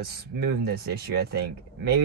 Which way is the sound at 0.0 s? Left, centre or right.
Right.